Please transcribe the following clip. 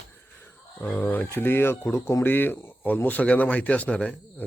Actually खुडूक कोंबडी almost सगळ्यांना माहिती असणार आहे.